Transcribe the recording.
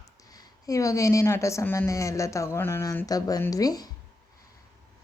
ಇವಾಗ ಏನೇನು ಆಟ ಸಾಮಾನು ಎಲ್ಲ ತಗೊಳೋಣ ಅಂತ ಬಂದ್ವಿ.